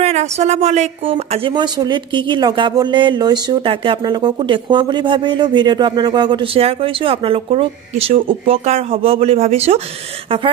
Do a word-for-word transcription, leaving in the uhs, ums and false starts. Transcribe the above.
আসসালামু আলাইকুম। আজি মই চুলিত কি কি লগাবলৈ লৈছোঁ, তাকে আপোনালোককো দেখুৱাওঁ বুলি ভাবিলোঁ। ভিডিঅ'টো আপোনালোকৰ আগতো শ্বেয়াৰ কৰিছোঁ, আপোনালোকৰো কিছু উপকাৰ হ'ব বুলি ভাবিছোঁ। আশা।